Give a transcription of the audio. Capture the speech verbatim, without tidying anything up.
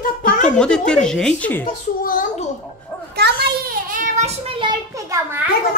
Tu tomou detergente? Tá suando. Calma aí, eu acho melhor pegar uma água.